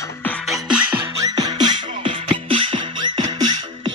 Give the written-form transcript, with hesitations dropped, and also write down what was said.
(no speech)